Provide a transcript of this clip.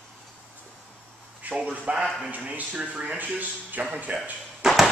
Shoulders back, bend your knees 2 or 3 inches, jump and catch.